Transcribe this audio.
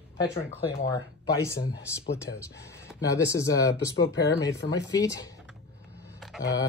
Petrin Claymore Bison Split Toes. Now this is a bespoke pair made for my feet.